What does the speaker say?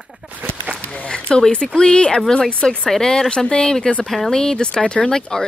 So basically, everyone's like so excited or something because apparently this guy turned like